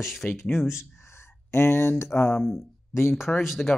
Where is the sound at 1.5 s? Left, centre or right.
Left.